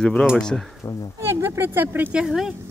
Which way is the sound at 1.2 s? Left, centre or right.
Right.